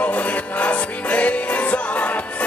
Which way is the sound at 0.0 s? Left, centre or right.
Left.